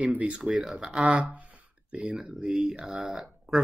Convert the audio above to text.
mv squared over r. Then the